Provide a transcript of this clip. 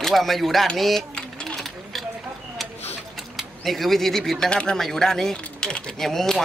รือว่ามาอยู่ด้านนี้ นี่คือวิธีที่ผิดนะครับ ถ้ามาอยู่ด้านนี้ เนี่ยมั่ว